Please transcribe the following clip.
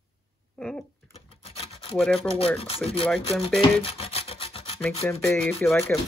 Oh, whatever works. If you like them big, make them big. If you like it